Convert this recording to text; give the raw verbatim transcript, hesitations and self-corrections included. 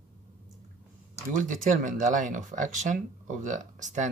بيقول determine the line of action of the.